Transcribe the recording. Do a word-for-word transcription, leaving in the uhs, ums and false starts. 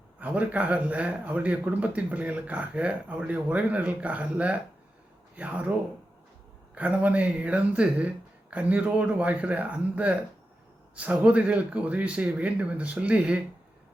அவருக்காக அல்ல, அவருடைய குடும்பத்தின் பிள்ளைகளுக்காக, அவருடைய உறவினர்களுக்காக அல்ல, யாரோ கணவனை இழந்து கண்ணீரோடு வாழ்கிற அந்த சகோதரிகளுக்கு உதவி செய்ய வேண்டும் என்று சொல்லி.